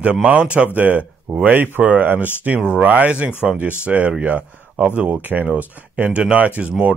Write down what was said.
The amount of the vapor and steam rising from this area of the volcanoes in the night is more.